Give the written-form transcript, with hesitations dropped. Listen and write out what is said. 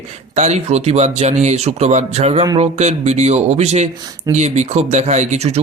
তারই প্রতিবাদ জানিয়ে শুক্রবার ঝাড়গ্রাম ব্লকের বিডিও অফিসে গিয়ে বিক্ষোভ দেখায় কিছু।